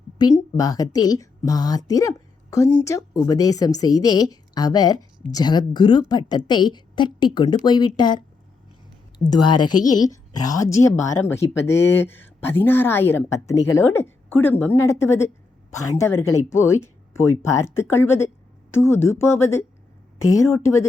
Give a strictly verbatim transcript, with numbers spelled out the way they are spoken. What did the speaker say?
பின் பாகத்தில் மாத்திரம் கொஞ்சம் உபதேசம் செய்தே அவர் ஜகத்குரு பட்டத்தை தட்டி கொண்டு போய்விட்டார். துவாரகையில் ராஜ்ய பாரம் வகிப்பது, பதினாறாயிரம் பத்னிகளோடு குடும்பம் நடத்துவது, பாண்டவர்களை போய் போய் பார்த்து கொள்வது, தூது போவது, தேரோட்டுவது.